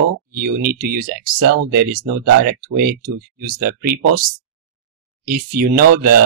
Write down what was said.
You need to use Excel. There is no direct way to use the prepost. If you know the